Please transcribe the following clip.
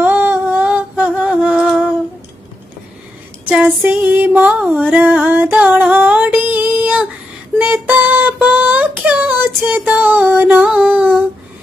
ଚାଷୀ ମରା ଦଳ ଡିଆଁ ନେତା ପକ୍ଷ ଛେଦନ।